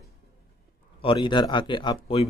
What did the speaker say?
और इधर आके आप कोई।